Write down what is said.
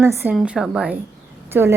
আছেন সবাই? চলে।